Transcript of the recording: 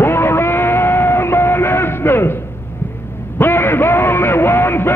Fool around, my listeners. But there's only one thing.